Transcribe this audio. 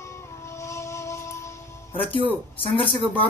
र त्यो सङ्घर्षको।